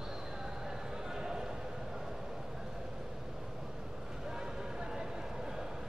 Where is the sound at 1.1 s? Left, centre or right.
Centre.